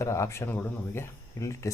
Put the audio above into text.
ಥರ ಆಪ್ಷನ್ಗಳು ನಮಗೆ ಇಲ್ಲಿ.